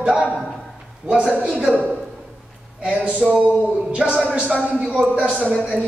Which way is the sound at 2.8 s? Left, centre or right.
Right.